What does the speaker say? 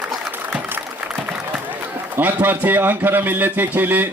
AK Parti Ankara Milletvekili.